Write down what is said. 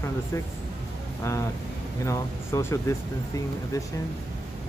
From the 6th, you know, social distancing edition.